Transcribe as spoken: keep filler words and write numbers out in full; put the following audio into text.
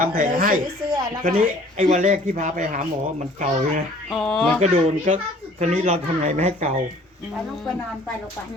ทำแผลให้ เลยซื้อเสื้อแล้ว คราวนี้ไอ้วันแรกที่พาไปหาหมอมันเกาใช่ไหม อ๋อ มันก็โดนก็คราวนี้เราทำไงไม่ให้เกา ไปลูกไปนอนไปลูกไป